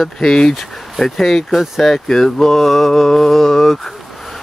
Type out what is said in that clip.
Page and take a second look.